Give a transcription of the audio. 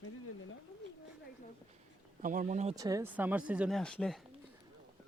আমার মনে হচ্ছে সামার সিজনে আসলে।